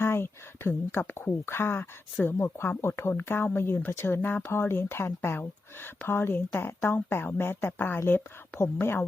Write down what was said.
ให้ ถึงกับขู่ฆ่า เสือหมดความอดทนก้าวมายืนเผชิญหน้าพ่อเลี้ยงแทนแป๋ว พ่อเลี้ยงแตะต้องแป๋วแม้แต่ปลายเล็บ ผมไม่เอา